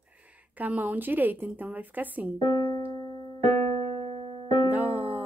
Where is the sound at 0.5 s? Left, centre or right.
Right.